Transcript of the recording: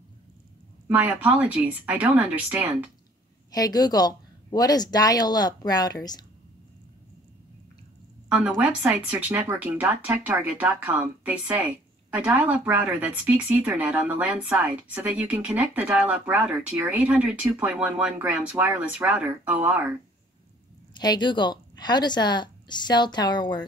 My apologies, I don't understand. Hey Google, what is dial-up routers? On the website searchnetworking.techtarget.com, they say, a dial-up router that speaks Ethernet on the LAN side so that you can connect the dial-up router to your 802.11 grams wireless router, OR. Hey Google, how does a cell tower work?